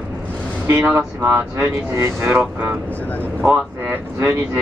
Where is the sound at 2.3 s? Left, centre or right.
Right.